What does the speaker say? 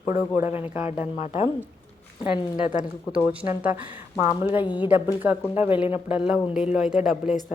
ఎప్పుడూ కూడా వెనకాడనమాట. అండ్ తనకు తోచినంత మామూలుగా ఈ డబ్బులు కాకుండా వెళ్ళినప్పుడల్లా హుండీల్లో అయితే డబ్బులు వేస్తారు.